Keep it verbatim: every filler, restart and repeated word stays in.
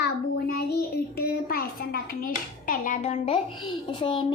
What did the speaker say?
സാബൂനരി ഇട്ട് പായസം ഉണ്ടാക്കുന്ന ഇഷ്ടമല്ല. അതുകൊണ്ട് സേമിയ.